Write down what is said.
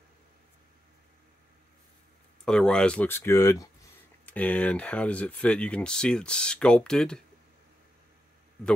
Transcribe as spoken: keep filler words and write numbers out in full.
Otherwise, looks good. And how does it fit? You can see it's sculpted the